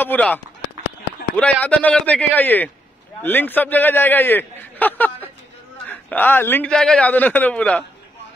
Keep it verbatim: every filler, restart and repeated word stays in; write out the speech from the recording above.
पूरा पूरा यादव नगर देखेगा ये, लिंक सब जगह जाएगा ये। हाँ, लिंक जाएगा यादव नगर में पूरा।